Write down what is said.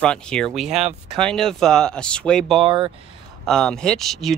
Front here, we have kind of a sway bar hitch. You